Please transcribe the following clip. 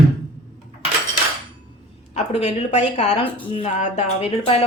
అప్పుడు వెల్లుల్లిపాయ కారం, వెల్లుల్లిపాయలో.